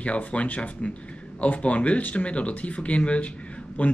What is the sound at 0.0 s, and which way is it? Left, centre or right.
Speech, left.